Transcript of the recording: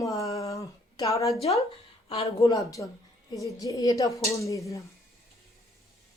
কেওড়ার জল আর গোলাপ জল, এই যে এটা ফোড়ন দিয়ে দিলাম।